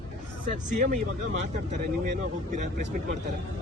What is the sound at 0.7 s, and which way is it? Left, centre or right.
Speech, right.